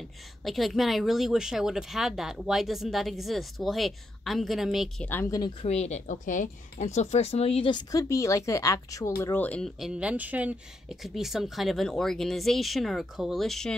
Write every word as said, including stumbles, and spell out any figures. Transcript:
Like, you're like, man, I really wish I would have had that. Why doesn't that exist? Well, hey, I'm gonna make it. I'm gonna create it, okay? And so for some of you, this could be like an actual literal in- invention. It could be some kind of an organization or a coalition.